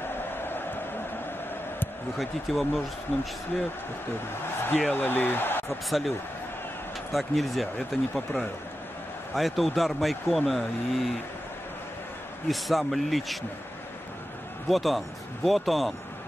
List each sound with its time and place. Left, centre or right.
0.4 s a sound: left
2.1 s speech: centre
4.6 s speech: left
5.9 s speech: centre
9.3 s speech: centre
12.4 s speech: centre
14.7 s speech: centre